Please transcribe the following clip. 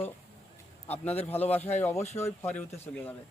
আপনাদের ভালোবাসায় অবশ্যই ফর ইউতে চলে যাবে।